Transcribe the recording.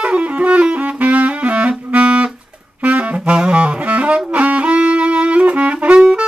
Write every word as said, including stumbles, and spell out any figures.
(no speech)